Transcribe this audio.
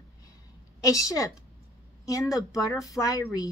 A ship in the Butterfly Reef.